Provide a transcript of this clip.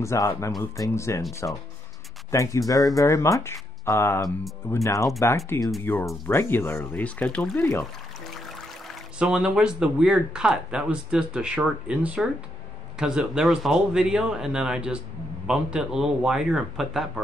Out and I move things in. So thank you very, very much. Now back to you, your regularly scheduled video. So when there was the weird cut, that was just a short insert, because there was the whole video, and then I just bumped it a little wider and put that part.